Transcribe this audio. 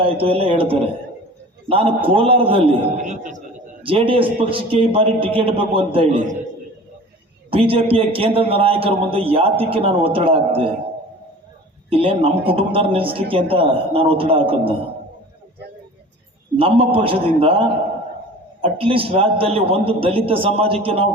ಆಯಿತು ಎಲ್ಲ ಹೇಳ್ತಾರೆ. ನಾನು ಕೋಲಾರದಲ್ಲಿ ಜೆಡಿಎಸ್ ಪಕ್ಷಕ್ಕೆ ಈ ಬಾರಿ ಟಿಕೆಟ್ ಬೇಕು ಅಂತ ಹೇಳಿ ಬಿಜೆಪಿಯ ಕೇಂದ್ರದ ನಾಯಕರ ಮುಂದೆ ಯಾತಕ್ಕೆ ನಾನು ಒತ್ತಡ ಹಾಕಿದೆ? ಇಲ್ಲೇ ನಮ್ಮ ಕುಟುಂಬದವ್ರು ನಿಲ್ಲಿಸ್ಲಿಕ್ಕೆ ಅಂತ ನಾನು ಒತ್ತಡ ಹಾಕದ್ನ? ನಮ್ಮ ಪಕ್ಷದಿಂದ ಅಟ್ಲೀಸ್ಟ್ ರಾಜ್ಯದಲ್ಲಿ ಒಂದು ದಲಿತ ಸಮಾಜಕ್ಕೆ ನಾವು.